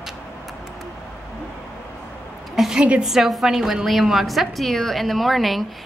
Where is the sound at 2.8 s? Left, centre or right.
Centre.